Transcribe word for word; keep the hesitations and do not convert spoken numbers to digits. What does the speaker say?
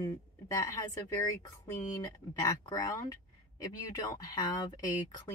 That has a very clean background. If you don't have a clean